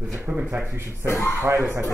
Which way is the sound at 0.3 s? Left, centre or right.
Right.